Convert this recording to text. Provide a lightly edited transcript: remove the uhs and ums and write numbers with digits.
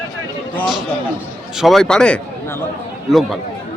সবাই পারে? লোক ভালো।